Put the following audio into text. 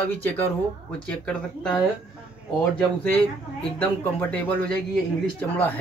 भी चेकर हो वो चेक कर सकता है। और जब उसे एकदम कंफर्टेबल हो जाए कि ये इंग्लिश चमड़ा है।